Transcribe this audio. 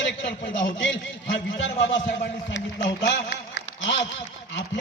Collector पैदा होतील, हा विचार बाबासाहेबांनी सांगितला होता. आज आपल्या.